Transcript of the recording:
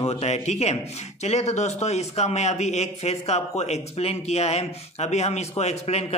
होता है, ठीक है। चलिए तो दोस्तों इसका मैं अभी एक फेज का आपको एक्सप्लेन किया है, अभी हम इसको एक्सप्लेन।